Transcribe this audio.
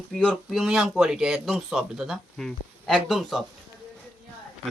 Pure premium quality, একদম soft দাদা, একদম সফট।